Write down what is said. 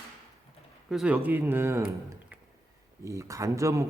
그래서 여기 있는 이 간접